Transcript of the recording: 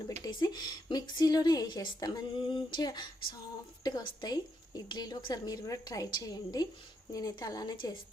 పెట్టేసి మిక్సీలోనే వేసేస్తాను. మంచిగా సాఫ్ట్గా వస్తాయి ఇడ్లీలు. ఒకసారి మీరు కూడా ట్రై చేయండి. నేనైతే అలానే చేస్తాను.